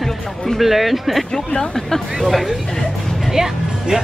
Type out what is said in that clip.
Blurred. Joke lang. Yeah. Yeah.